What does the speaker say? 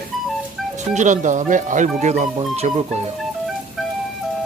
손질한 다음에 알 무게도 한번 재볼 거예요.